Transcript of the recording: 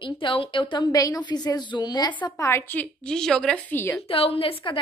Então, eu também não fiz resumo nessa parte de geografia. Então, nesse caderno